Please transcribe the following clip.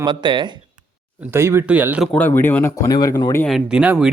ಮತ್ತು ದಯವಿಟ್ಟು ಎಲ್ಲರೂ ಕೂಡ ವಿಡಿಯೋವನ್ನು ಕೊನೆವರೆಗೂ ನೋಡಿ. ಆ್ಯಂಡ್ ದಿನ ವಿಡಿಯೋ.